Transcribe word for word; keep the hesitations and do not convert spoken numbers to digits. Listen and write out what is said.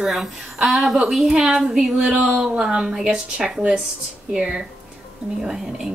Room. Uh, but we have the little, um, I guess, checklist here. Let me go ahead and